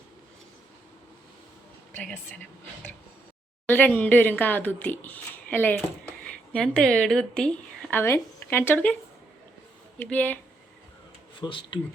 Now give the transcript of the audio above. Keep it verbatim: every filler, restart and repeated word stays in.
പ്രഹസനം മാത്രം. രണ്ടുപേരും കാതുത്തി അല്ലേ? ഞാൻ തേർഡ് കുത്തി. അവൻ കാണിച്ചു കൊടുക്ക് ഇബിയെ. ഫസ്റ്റ്.